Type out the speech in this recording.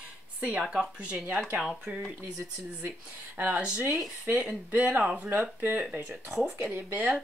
C'est encore plus génial quand on peut les utiliser. Alors, j'ai fait une belle enveloppe. Ben, je trouve qu'elle est belle.